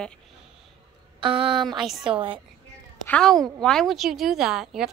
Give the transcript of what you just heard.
I stole it. How? Why would you do that? You have